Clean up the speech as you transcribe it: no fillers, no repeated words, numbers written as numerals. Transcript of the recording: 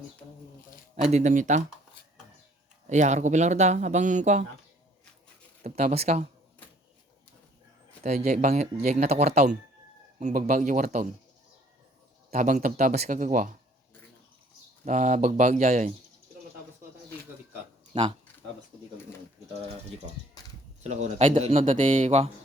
Ay, di damita. Ay, yakar ko pilar da, habang kwa. Tabtabas ka. Ta, jay, bang, jay na ta kwartaon. Mangbagbag jay kwartaon. Tabang tabtabas ka kagwa. Ta bagbag jay ay. Pero matabas ko ata, di kabit ka. Na. Tabas ko di kabit mo. Kita di ko. Sila ko na. Ay, no, dati kwa.